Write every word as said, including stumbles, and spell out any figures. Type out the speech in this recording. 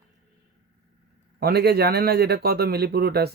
অনেকে জানেন না যে এটা কত মিলি পুরোটা।